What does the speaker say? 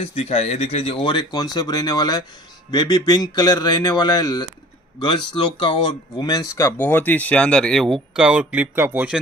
दिखाए। ये देख लीजिए और एक कॉन्सेप्ट रहने वाला है, baby pink colour रहने वाला है, गर्ल्स लोग का और वुमेन्स का, बहुत ही शानदार। ये हुक का और क्लिप का पोर्शन।